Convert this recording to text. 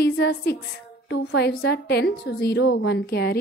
3s are 6, 2 5s are 10, so 0 1 carry.